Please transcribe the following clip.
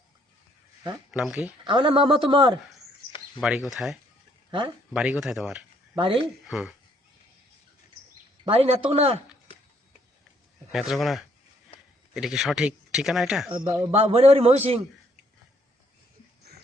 হ্যাঁ? নাম কি? আমার নাম মামা তোমার। বাড়ি কোথায়? হ্যাঁ? বাড়ি কোথায় তোমার? বাড়ি? হুম। বাড়ি নেতো না। নেত্রকোনা। এটা কি সঠিক ঠিকানা এটা? বাড়ি মহিসিং।